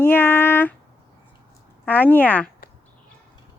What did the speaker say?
아니야. 아니야.